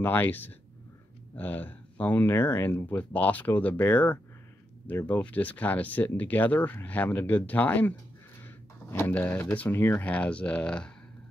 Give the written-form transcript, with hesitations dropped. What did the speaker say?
Nice phone there, and with Bosco the bear. They're both just kind of sitting together, having a good time. And this one here has a